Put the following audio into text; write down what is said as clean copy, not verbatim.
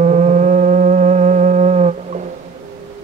(no speech)